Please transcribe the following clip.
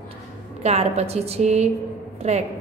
Car પછી છે track.